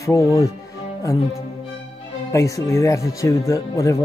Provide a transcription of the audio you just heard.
Fraud and basically the attitude that whatever